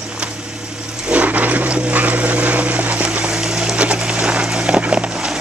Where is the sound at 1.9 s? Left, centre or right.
Right.